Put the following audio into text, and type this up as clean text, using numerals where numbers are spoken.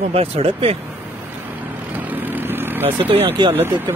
हूँ भाई सड़क पे। वैसे तो यहाँ की हालत देख के।